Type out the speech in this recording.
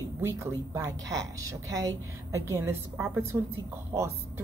Weekly by cash, okay? Again, this opportunity costs